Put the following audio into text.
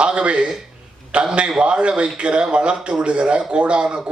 ஆகவே தன்னை வாழ வைக்கிற, வளர்த்து விடுகிற கோடான.